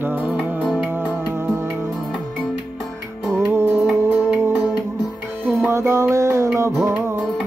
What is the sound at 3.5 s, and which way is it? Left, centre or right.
Music, right.